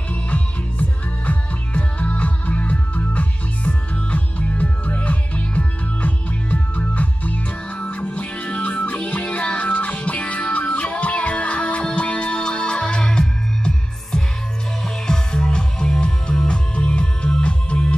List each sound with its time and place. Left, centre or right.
0.1 s music: left